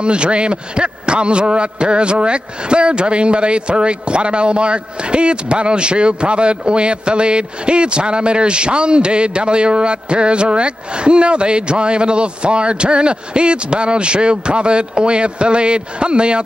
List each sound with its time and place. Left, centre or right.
0.0 s a man's voice: right